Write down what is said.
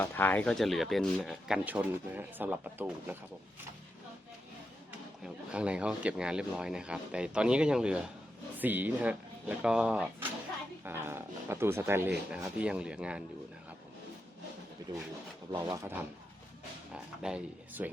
ท้ายก็จะเหลือเป็นกันชนนะฮะสำหรับประตูนะครับผม ครับข้างในเขาเก็บงานเรียบร้อยนะครับ แต่ตอนนี้ก็ยังเหลือสีนะฮะแล้วก็ ประตูสแตนเลสนะครับที่ยังเหลืองานอยู่นะครับผม ไปดูรอบๆว่าเขาทำได้สวย